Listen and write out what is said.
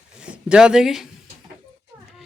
যা দেখি।